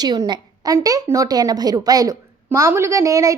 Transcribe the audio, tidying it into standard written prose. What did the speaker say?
ఉన్నాయి. అంటే 180 రూపాయలు. మామూలుగా నేనైతే.